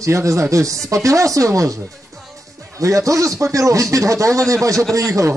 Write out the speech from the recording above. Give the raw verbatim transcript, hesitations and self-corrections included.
Я не знаю, тобто з папіросою може? Ну я тоже с Він папиросой. Підготовлений, бачу, приїхав.